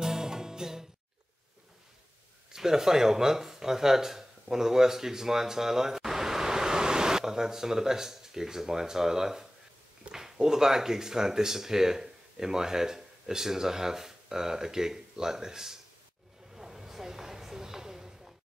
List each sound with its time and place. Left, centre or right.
0.0 s music: centre
2.5 s speech: centre
16.5 s a sound: centre